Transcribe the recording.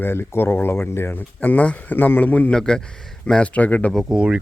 Value കുറവുള്ള വണ്ടിയാണ്. എന്നാൽ നമ്മൾ മുന്നൊക്കെ മാസ്റ്ററൊക്കെ ഇട്ടപ്പോൾ.